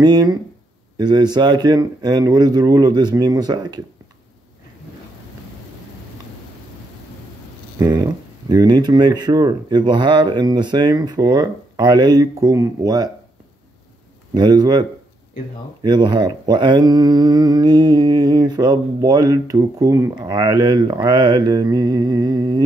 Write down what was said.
Mim is a sakin, and what is the rule of this mim sakin? You need to make sure. Idhar, and the same for alaykum wa. That is what? Idhar. Idhar. Wa anni faddaltukum ala al-alamin.